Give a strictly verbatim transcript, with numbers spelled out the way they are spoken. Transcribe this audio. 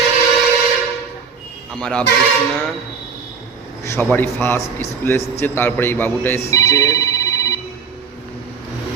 আমার আব্বু সোনা সবারই ফার্স্ট স্কুলে এসছে, তারপরে এই বাবুটা এসেছে।